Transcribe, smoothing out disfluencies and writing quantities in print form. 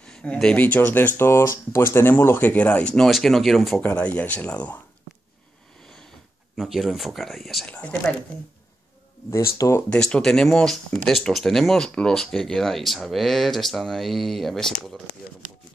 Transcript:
De bichos de estos, pues tenemos los que queráis. No, es que no quiero enfocar ahí a ese lado. No quiero enfocar ahí a ese lado. ¿Qué te parece? De estos tenemos los que queráis. A ver, están ahí. A ver si puedo retirar un poquito.